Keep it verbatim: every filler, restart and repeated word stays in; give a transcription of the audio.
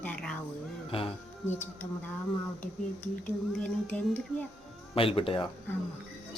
ராவு. ஆ. நீ சத்தமிடாம அவட்ட பேசிக்கிட்டு வந்து எனக்கு தெரிஞ்சிருவியா? மயில் பிட்டையா? ஆமாம்.